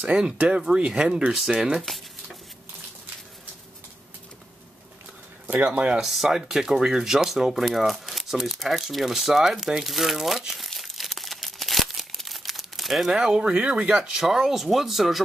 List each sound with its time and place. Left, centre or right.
0.0 s speech: right
5.9 s speech: centre
13.1 s speech: centre
14.1 s speech: centre